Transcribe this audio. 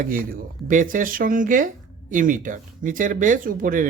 লাগিয়ে দিব। বেসের সঙ্গে ইমিটার, নিচের বেস উপরের।